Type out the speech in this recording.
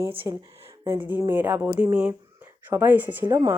ছেলে, দিদির মেয়েরা, বৌদি মেয়ে সবাই এসেছিলো। মা।